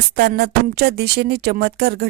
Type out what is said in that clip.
असताना तुमच्या दिशेने चमत्कार.